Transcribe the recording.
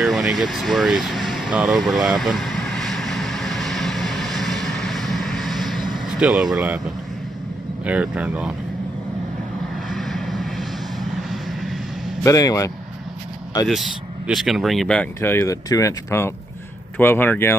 Here when he gets where he's not overlapping. Still overlapping. There it turned on. But anyway, I just gonna bring you back and tell you that 2-inch pump, 1,200 gallon.